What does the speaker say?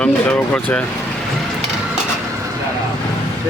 સેવકો છે.